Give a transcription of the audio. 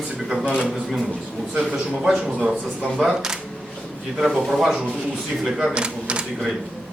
Принципі, кардинально не змінилося. Це те, що ми бачимо зараз, це стандарт, який треба впроваджувати у всіх лікарнях по всій країні.